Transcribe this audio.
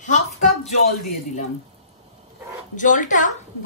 Half cup জল দিয়ে দিলাম। জলটা